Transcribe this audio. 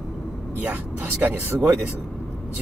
いや、確かにすごいです。